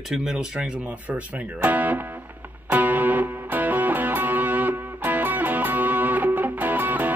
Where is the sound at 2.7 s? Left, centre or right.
Right.